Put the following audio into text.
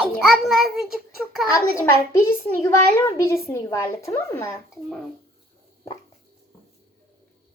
Abla azıcık çok az. Ablacığım bak, birisini yuvarlama, birisini yuvarla, tamam mı? Tamam. Bak.